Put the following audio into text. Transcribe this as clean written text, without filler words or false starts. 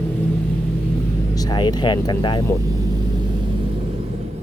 ใช้แทนกันได้หมด